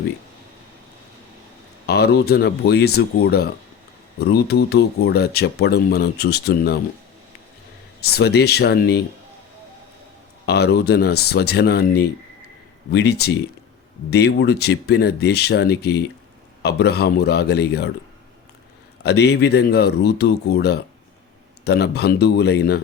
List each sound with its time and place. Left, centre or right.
1.9 s speech: left
8.1 s speech: left
10.4 s speech: left
19.0 s speech: left